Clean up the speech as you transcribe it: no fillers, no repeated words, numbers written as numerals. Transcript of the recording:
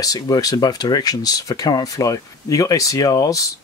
It works in both directions for current flow. You got SCRs.